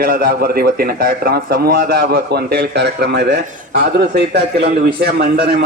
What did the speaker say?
ಹೇಳೋದಾಗ್ಬಾರ್ದು. ಇವತ್ತಿನ ಕಾರ್ಯಕ್ರಮ ಸಂವಾದ ಆಗ್ಬೇಕು ಅಂತ ಹೇಳಿ ಕಾರ್ಯಕ್ರಮ ಇದೆ. ಆದ್ರೂ ಸಹಿತ ಕೆಲವೊಂದು ವಿಷಯ ಮಂಡನೆ.